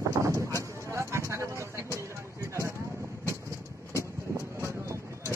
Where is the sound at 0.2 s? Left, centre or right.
Right.